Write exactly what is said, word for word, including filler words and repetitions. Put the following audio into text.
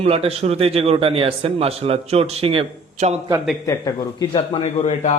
লটের শুরুতেই যে গরুটা নিয়ে আসছেন, মার্শাল্লাহ, চোট শিঙে চমৎকার দেখতে একটা গরু। কি জাতমানের গরু এটা?